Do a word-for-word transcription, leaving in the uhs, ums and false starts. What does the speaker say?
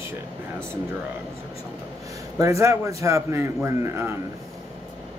Shit and has some drugs or something. But is that what's happening when, um,